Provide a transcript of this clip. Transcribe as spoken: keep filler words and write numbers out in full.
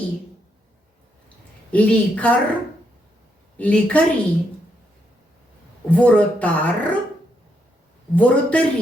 Лікар, лікарі. Воротар, воротарі.